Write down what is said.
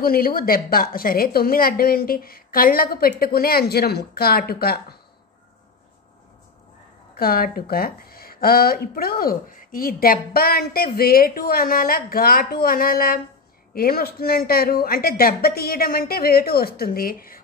నిలువు దెబ్బ. సరే, 9 అడ్డం ఏంటి? కళ్ళకు పెట్టుకునే అంజనం కాటుక. కాటుక. ఇప్పుడు ఈ దెబ్బ అంటే వేటు అనాలా ఘాటు అనాలా? ఏమొస్తుందంటారు? అంటే దెబ్బ తీయడం అంటే వేటు వస్తుంది.